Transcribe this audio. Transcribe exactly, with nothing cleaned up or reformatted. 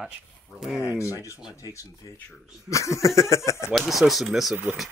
Relax. Mm. I just want to take some pictures. Why is it so submissive looking?